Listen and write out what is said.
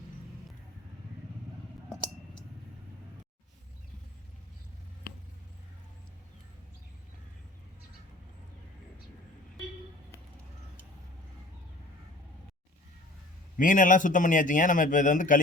மீனெல்லாம் சுத்தம் பண்ணியாச்சுங்க. நம்ம இப்போ இதை வந்து.